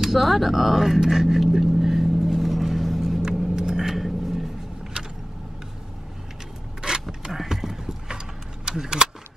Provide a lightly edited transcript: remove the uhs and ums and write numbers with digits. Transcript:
Shut up. Alright, let's go.